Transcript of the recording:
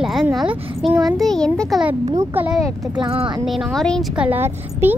அதனால நீங்கள் வந்து எந்த colour, blue colour எடுத்துக்கலாம், and then orange colour, pink.